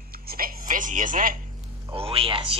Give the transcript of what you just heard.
It's a bit fizzy, isn't it? Oh, yes.